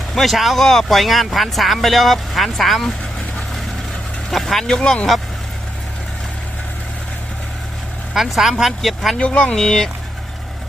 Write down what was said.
เมื่อเช้าก็ปล่อยงานผ่านสามไปแล้วครับผ่านสาม กับผ่านยกล่องครับ 1,300 1,700 พันยกล่องนี้